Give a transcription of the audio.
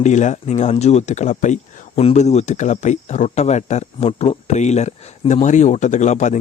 வண்டியில் நீங்கள் 5 கொத்து கலப்பை, 9 கொத்து கலப்பை, ரொட்டவேட்டர் மற்றும் ட்ரெய்லர் இந்த மாதிரி ஓட்டத்துக்கெல்லாம்.